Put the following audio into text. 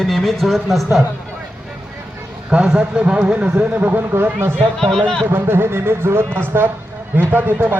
नेहमीच जुळत नसतात. काळजातले भाव हे नजरेने बघून कळत नसतात. पावलांचे बंध हे नेहमीच जुळत नसतात. येतात इथं.